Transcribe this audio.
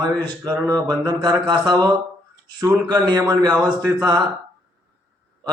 समावेश करणं बंधनकारक असावं. शुल्क नियमन व्यवस्थेचा.